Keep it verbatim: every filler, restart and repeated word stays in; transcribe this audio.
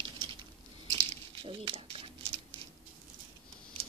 여기다가.